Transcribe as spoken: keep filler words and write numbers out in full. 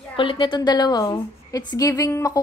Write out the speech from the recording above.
Kulit nitong dalawa, oh. It's giving maku.